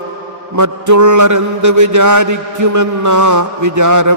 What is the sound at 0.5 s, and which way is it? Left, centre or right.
Mantra, right.